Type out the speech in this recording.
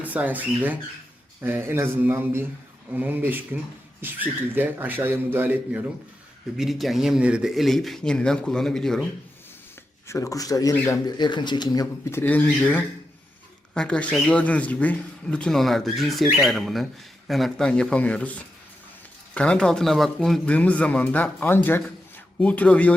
Sayesinde en azından bir 10-15 gün hiçbir şekilde aşağıya müdahale etmiyorum. Ve biriken yemleri de eleyip yeniden kullanabiliyorum. Şöyle kuşlar yeniden bir yakın çekim yapıp bitirelim videoyu. Arkadaşlar, gördüğünüz gibi lutinolarda cinsiyet ayrımını yanaktan yapamıyoruz. Kanat altına baktığımız zaman da ancak ultraviyole.